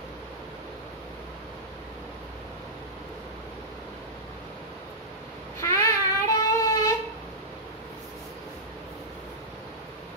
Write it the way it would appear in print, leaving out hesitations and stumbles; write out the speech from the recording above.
Ha det.